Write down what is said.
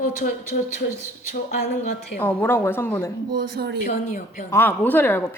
저 아는 것 같아요. 뭐라고 해, 선분은? 모서리. 변이요, 변. 아, 모서리 말고.